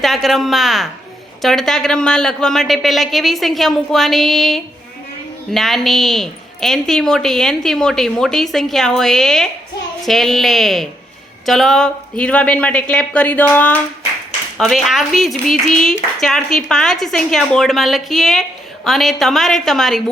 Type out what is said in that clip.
ક્રમમાં, ચડતા ક્રમમાં લખવા માટે પહેલાં કેવી સંખ્યા મૂકવાની? નાની. એનથી મોટી, એનથી મોટી, મોટી સંખ્યા હોય એ છેલ્લે. ચલો, હીરવાબેન માટે ક્લેપ કરી દો. હવે આવી જ બીજી 4થી 5 સંખ્યા બોર્ડમાં લખીએ અને તમારે તમારી.